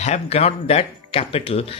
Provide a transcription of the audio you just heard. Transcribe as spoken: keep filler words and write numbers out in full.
Have got that capital.